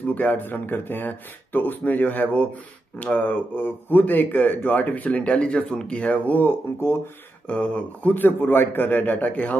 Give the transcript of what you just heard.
Ads run करते हैं तो उसमें जो है वो खुद एक जो आर्टिफिशियल इंटेलिजेंस उनकी है वो उनको खुद से प्रोवाइड कर रहा है डाटा कि हम।